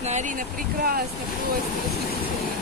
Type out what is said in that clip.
Арина, прекрасно, просто восхитительно.